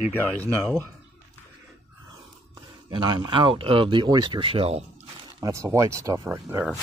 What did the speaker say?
You guys know. And I'm out of the oyster shell. That's the white stuff right there.